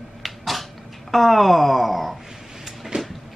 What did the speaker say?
Oh.